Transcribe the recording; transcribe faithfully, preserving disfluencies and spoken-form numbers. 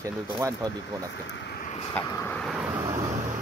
Channel donga ento link on asken.